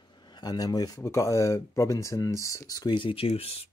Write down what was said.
And then we've got a Robinson's squeezy juice.